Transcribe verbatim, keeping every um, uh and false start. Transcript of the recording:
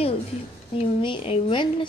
If you, you meet a random.